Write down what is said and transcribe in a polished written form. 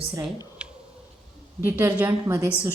दुसरं आहे डिटर्जंटमध्ये.